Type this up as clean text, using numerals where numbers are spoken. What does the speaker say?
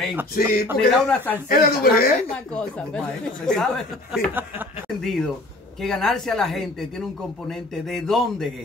Sí, porque le da una salsita. Era La misma cosa, pero Maestro, se sabe. Entendido que ganarse a la gente tiene un componente de don de gente.